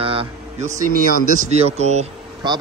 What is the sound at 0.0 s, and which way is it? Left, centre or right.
Vehicle, right.